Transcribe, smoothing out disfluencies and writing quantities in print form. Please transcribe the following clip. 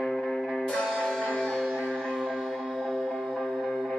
(no speech)